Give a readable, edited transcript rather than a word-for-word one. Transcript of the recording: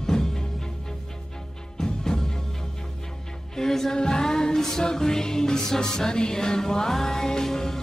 There's a land so green, so sunny and wide.